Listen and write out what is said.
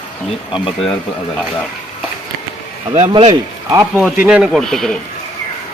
ഇനി 55,000 അതല്ല. അപ്പൊ നമ്മളെ ആ പോത്തിനെയാണ് കൊടുത്തിക്കണത്.